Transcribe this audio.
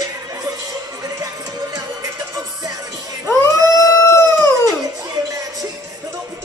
Ooh!